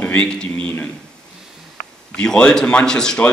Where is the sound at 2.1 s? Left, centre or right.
Centre.